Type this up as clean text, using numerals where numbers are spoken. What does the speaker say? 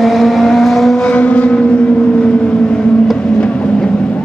(no speech)